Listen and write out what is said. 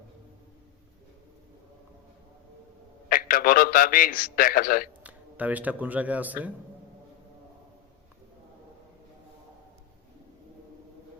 একটা বড় তাবিজ দেখা যায়। তাবিজটা কোন জায়গায় আছে?